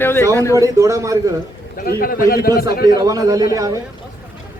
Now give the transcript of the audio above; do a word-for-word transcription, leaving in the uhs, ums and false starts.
सावंतवाडी दोडामार्ग ही पहिली बस आपली रवाना झालेली आहे.